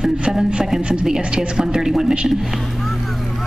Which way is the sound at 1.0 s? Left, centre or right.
Centre.